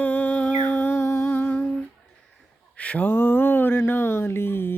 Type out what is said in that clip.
স্বর্ণালী।